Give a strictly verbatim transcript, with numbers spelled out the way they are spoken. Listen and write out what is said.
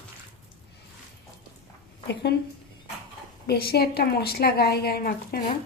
দেখুন, বেশি একটা মশলা গায়ে গায়ে মাখবে না।